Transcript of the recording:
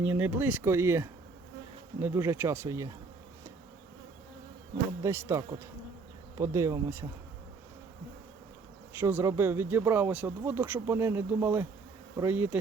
Мені не близько і не дуже часу є. Ну, от десь так от. Подивимося. Що зробив? Відібрав ось одводок, щоб вони не думали роїтися.